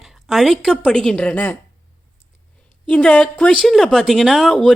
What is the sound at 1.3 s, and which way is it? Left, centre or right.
Speech, left.